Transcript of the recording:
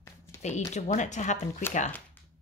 But you want it to happen quicker.